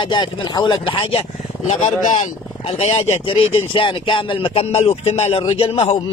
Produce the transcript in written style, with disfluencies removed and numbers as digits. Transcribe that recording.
من حولك بحاجة لغربال. القيادة تريد إنسان كامل مكمل واكتمال الرجل ما هو.